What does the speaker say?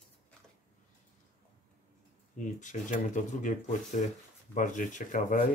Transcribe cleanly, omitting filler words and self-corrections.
I przejdziemy do drugiej płyty, bardziej ciekawej.